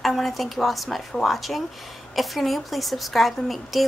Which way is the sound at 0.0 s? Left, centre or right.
Centre.